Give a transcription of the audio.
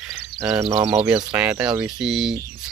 នាំមកវាស្រែទៅឲ្យវាស៊ី។